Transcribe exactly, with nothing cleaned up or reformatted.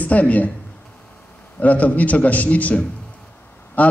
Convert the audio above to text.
Systemie ratowniczo-gaśniczym.